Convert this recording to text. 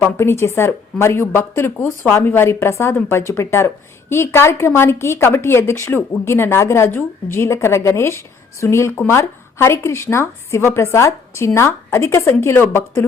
పంపిణీ చేశారు మరియు భక్తులకు స్వామివారి ప్రసాదం పంచిపెట్టారు. ఈ కార్యక్రమానికి కమిటీ అధ్యక్షులు ఉగ్గిన నాగరాజు, జీలకర్ర గణేష్, సునీల్ కుమార్, హరికృష్ణ, శివప్రసాద్, చిన్న అధిక సంఖ్యలో భక్తులు.